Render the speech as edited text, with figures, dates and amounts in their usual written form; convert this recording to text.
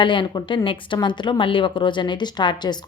అనుకుంటే నెక్స్ట్ మంత్లో మళ్ళీ ఒక రోజు అనేది స్టార్ట్ చేసుకో.